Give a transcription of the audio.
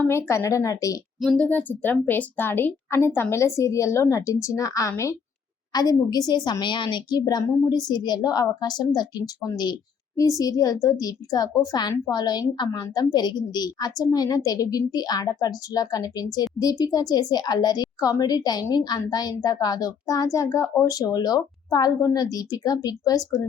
ఆమె కన్నడ నటి. ముందుగా చిత్రం పేసుతాడి అనే తమిళ సీరియల్లో నటించిన ఆమె అది ముగిసే సమయానికి బ్రహ్మముడి సీరియల్లో అవకాశం దక్కించుకుంది. ఈ సీరియల్తో దీపికకు ఫ్యాన్ ఫాలోయింగ్ అమాంతం పెరిగింది. అచ్చమైన తెలుగింటి ఆడపడుచులా కనిపించే దీపిక చేసే అల్లరి, కామెడీ టైమింగ్ అంతా ఇంతా కాదు. తాజాగా ఓ షోలో పాల్గొన్న దీపిక బిగ్ బాస్ గురించి.